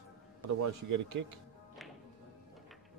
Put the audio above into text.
Otherwise you get a kick.